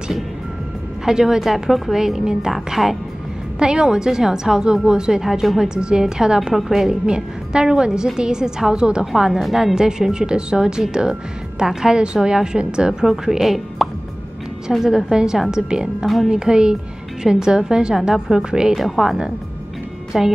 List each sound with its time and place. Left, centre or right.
1.0 s a woman's voice: centre
3.5 s a woman's voice: centre
5.8 s a woman's voice: centre
6.5 s a woman's voice: centre
6.9 s a woman's voice: centre